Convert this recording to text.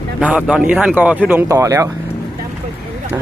นะครับ ตอนนี้ท่านก็ธุดงค์ต่อแล้ว